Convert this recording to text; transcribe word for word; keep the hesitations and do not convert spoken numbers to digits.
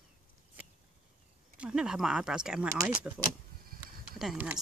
I've never had my eyebrows get in my eyes before. I don't think that's